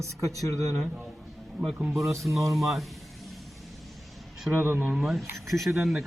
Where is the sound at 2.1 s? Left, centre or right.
Right.